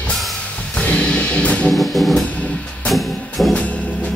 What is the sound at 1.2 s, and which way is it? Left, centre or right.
Music, left.